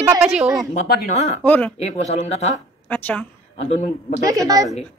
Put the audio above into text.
पापा जी हो? पापा जी ना। और? एक वो सालुंडा था। अच्छा। हाँ, दोनों मतलब।